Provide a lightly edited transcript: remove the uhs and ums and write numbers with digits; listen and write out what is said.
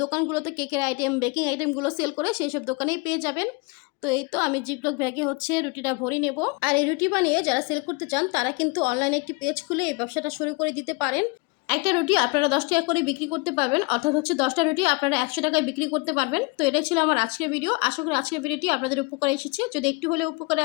দোকানগুলোতে কেকের item, baking আইটেমগুলো সেল করে সেই সব দোকানেই পেয়ে যাবেন। তো এই তো আমি জিপলক ব্যাগে হচ্ছে রুটিটা ভরে নেব। আর এই রুটি বানিয়ে যারা সেল করতে চান তারা কিন্তু অনলাইনে একটি পেজ খুলে এই ব্যবসাটা শুরু করে দিতে পারেন। একটা রুটি আপনারা 10 টাকা করে বিক্রি করতে পারবেন, অর্থাৎ হচ্ছে 10টা রুটি আপনারা 100 টাকায় বিক্রি করতে পারবেন। তো এটাই ছিল আমার আজকের ভিডিও। আশা করি আজকের ভিডিওটি আপনাদের উপকারে এসেছে। যদি একটু হলেও উপকারে।